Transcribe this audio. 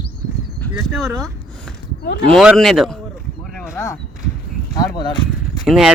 ಇದು ಎಷ್ಟನೇ ಓವರು? ಮೂರನೇದು. ಮೂರನೇ ಓವರಾ? ಆಡ್ಬೋದು, ಆಡು. ಇನ್ನು.